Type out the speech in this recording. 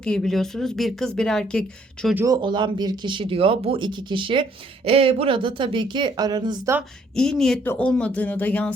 İyi biliyorsunuz. Bir kız bir erkek çocuğu olan bir kişi diyor. Bu iki kişi burada tabii ki aranızda iyi niyetli olmadığını da.